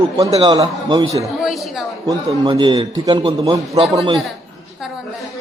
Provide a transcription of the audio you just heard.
कोणत्या गावाला? मविशीला? मोहिशी गावाला. कोणतं म्हणजे ठिकाण कोणतं मग प्रॉपर मविशी? करवंदारा.